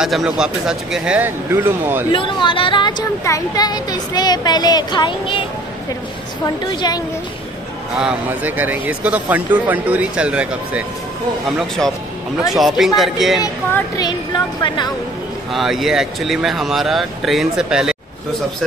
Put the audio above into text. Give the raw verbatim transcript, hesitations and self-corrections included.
आज हम लोग वापस आ चुके हैं लुलु मॉल। लुलु मॉल और आज हम टाइम पे आए तो इसलिए पहले खाएंगे फिर फंटूर जाएंगे। हाँ मज़े करेंगे। इसको तो फंटूर फंटूर ही चल रहा है कब से। हम लोग शॉप हम लोग शॉपिंग करके एक और ट्रेन ब्लॉग बनाऊंगी। हाँ ये एक्चुअली में हमारा ट्रेन से पहले तो सबसे।